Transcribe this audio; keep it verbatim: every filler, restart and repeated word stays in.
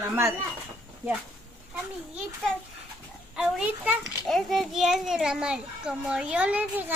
La madre. Ya. Amiguitos, ahorita es el Día de la Madre. Como yo les digo.